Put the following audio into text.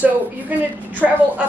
So you're going to travel up.